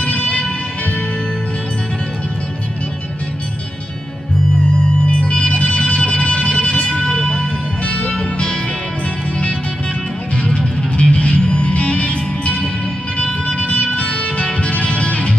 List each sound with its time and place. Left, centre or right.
0.0 s music: left
4.7 s music: left
7.1 s music: centre
7.8 s music: left
10.3 s music: left
13.9 s music: left